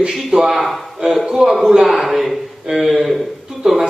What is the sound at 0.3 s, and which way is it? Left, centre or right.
Speech, centre.